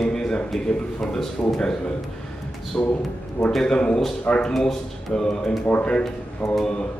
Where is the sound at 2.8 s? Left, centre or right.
Left.